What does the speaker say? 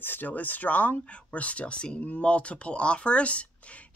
Still is strong. We're still seeing multiple offers.